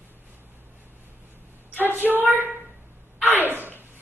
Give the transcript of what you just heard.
Touch your eyes.